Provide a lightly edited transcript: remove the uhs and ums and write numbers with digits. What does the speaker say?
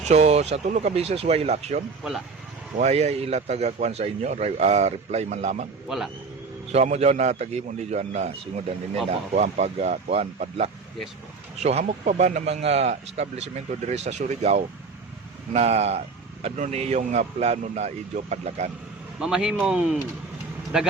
So sa tulo ka beses way election? Wala. Way ila taga kuan sa inyo, reply man lamang? Wala. So amo jaon na taghimo nijo na singudan ini na kuan pag kuan padlock. Yes po. So hamok pa ba na mga establishmento diri sa Surigao na ano niyong plano na ijo padlockan? Mamahimong.